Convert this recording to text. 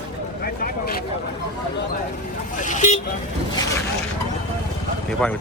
हे पहा.